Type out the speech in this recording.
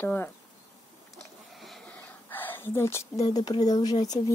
То значит, надо продолжать.